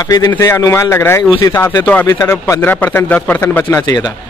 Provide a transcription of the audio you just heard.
काफ़ी दिन से अनुमान लग रहा है, उस हिसाब से तो अभी सर 15% 10% बचना चाहिए था।